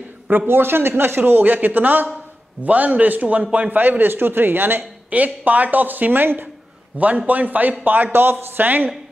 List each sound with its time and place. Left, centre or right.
0.5 s a man's voice: right
5.1 s speech: right